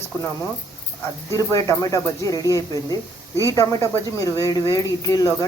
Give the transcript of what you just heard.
చేసుకున్నాము. అద్దిరిపోయే టమాటా బజ్జీ రెడీ అయిపోయింది. ఈ టమాటా బజ్జీ మీరు వేడి వేడి ఇడ్లీల్లో.